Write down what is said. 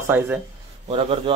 Size है। और अगर जो